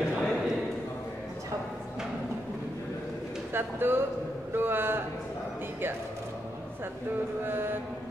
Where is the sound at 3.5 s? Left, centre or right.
Right.